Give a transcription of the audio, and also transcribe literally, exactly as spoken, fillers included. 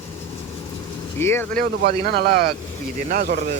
ஈரத்துலேயே வந்து பார்த்தீங்கன்னா நல்லா இது என்ன சொல்கிறது.